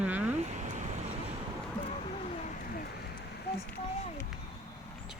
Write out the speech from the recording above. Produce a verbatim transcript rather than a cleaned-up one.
Mm.